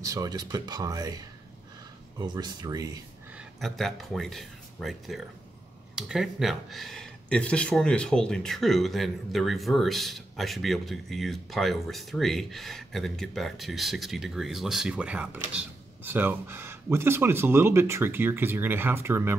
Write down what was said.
So I just put pi over 3 at that point right there. Okay, now, if this formula is holding true, then the reverse, I should be able to use pi over 3 and then get back to 60 degrees. Let's see what happens. So with this one, it's a little bit trickier because you're going to have to remember.